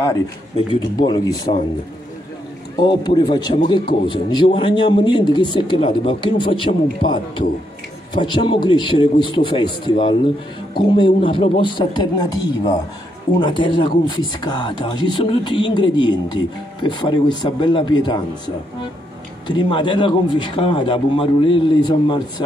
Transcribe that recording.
M'è ghiuto buono chist'anno. Oppure facciamo che cosa? Non ci guadagniamo niente, che se che lato, perché non facciamo un patto? Facciamo crescere questo festival come una proposta alternativa, una terra confiscata. Ci sono tutti gli ingredienti per fare questa bella pietanza. Teniamo la terra confiscata, Pummarulella 'e San Marzano.